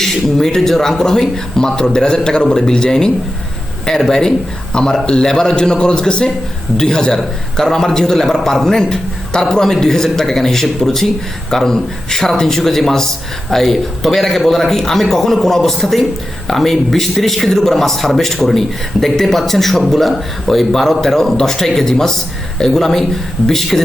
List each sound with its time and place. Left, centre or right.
0.0 s speech: centre